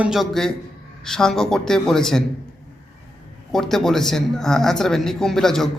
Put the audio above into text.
যজ্ঞে সাঙ্গ করতে বলেছেন? অ্যান্সার হবে নিকুম্ভিলা যজ্ঞ।